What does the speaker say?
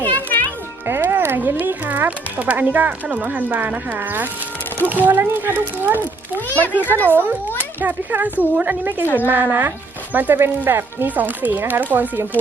เออเยลลี่ครับ ต่อไปอันนี้ก็ขนมน้องธันวานะคะ ทุกคนแล้วนี่ค่ะทุกคน มันคือขนมดาบพิฆาตอสูรอันนี้ไม่เกเห็นมานะ มันจะเป็นแบบมีสองสีนะคะ ทุกคนสีชมพู